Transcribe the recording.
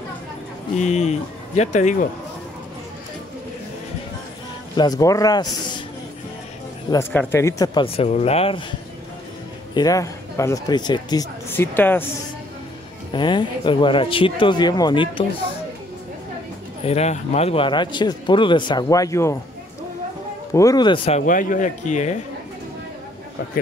Y ya te digo, las gorras, las carteritas para el celular, mira, para las princesitas, ¿eh? Los guarachitos bien bonitos. Era más guaraches, puro de Sahuayo. Puro de Sahuayo hay aquí, ¿eh? Para que